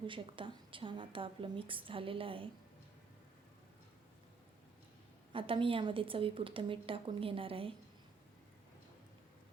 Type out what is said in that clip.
बघू शकता, छान आता आपलं मिक्स झालेलं आहे. आता मी यामध्ये चवीपुरतं मीठ टाकून घेणार आहे.